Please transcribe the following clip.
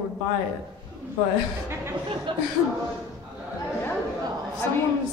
Would buy it, but if someone was